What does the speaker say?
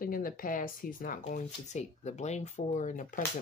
In the past he's not going to take the blame for. In the present